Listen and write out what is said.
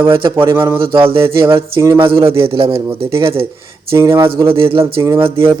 হয়েছে, পরিমাণ মতো জল দিয়েছি। এবার চিংড়ি মাছগুলো দিয়ে দিলাম এর মধ্যে, ঠিক আছে। চিংড়ি মাছগুলো দিয়ে দিলাম। চিংড়ি মাছ দিয়ে।